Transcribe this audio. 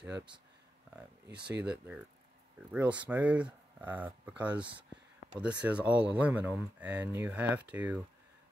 Tips. You see that they're real smooth because, well, this is all aluminum, and you have to